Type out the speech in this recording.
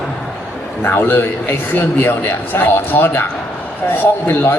หนาวเลยไอ้เครื่องเดียวเนี่ย ใช่ ต่อท่อดัก ใช่ ห้องเป็นร้อย